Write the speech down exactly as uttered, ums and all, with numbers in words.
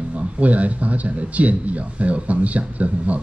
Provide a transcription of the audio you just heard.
啊，未来发展的建议啊，还有方向，这很好。